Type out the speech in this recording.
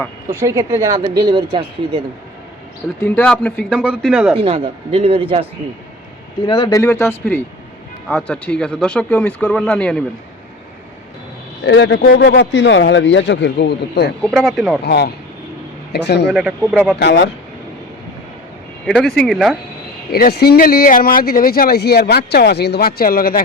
তো সেই ক্ষেত্রে যেন আপনার delivery charge free দিয়ে দেবো। তাহলে তিনটা আপনি ফিক্স দাম কত? 3000? 3000, delivery charge free. 3000, delivery charge free. আচ্ছা ঠিক আছে, দর্শক কেউ মিস করবেন না, নিয়ে নেবেন। এই একটা কোবরা পাত্তি নর, হালাবি ইয়া চোখের কবুতর তো। হ্যাঁ, কোবরা পাত্তি নর। হ্যাঁ। দর্শক হলো একটা কোবরা পাত্তি কালার। এটা কি সিঙ্গেল না? এটা সিঙ্গেলই, আর মার দিলে বেচা চালাইছি, আর বাচ্চাও আছে, কিন্তু বাচ্চার লগে।